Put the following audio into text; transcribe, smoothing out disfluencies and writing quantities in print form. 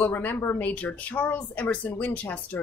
Will remember Major Charles Emerson Winchester.